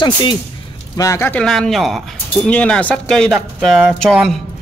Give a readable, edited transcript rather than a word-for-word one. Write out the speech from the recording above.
cm và các cái lan nhỏ cũng như là sắt cây đặc tròn.